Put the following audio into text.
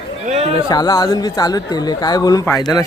तिला शाला अजून बी चालूच ठेवले, काय बोलून फायदा ना.